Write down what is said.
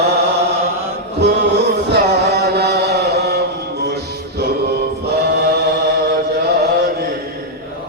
লাখো সালাম মুস্তফা জানে।